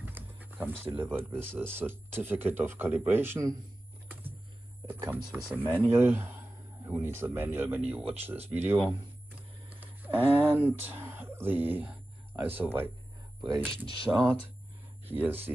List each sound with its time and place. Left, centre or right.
0.0 s a sound: centre
1.1 s speech: centre
5.0 s speech: centre
9.8 s livestock: centre
10.6 s speech: centre